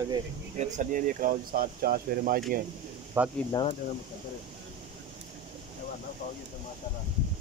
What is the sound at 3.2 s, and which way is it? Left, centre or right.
Speech, centre.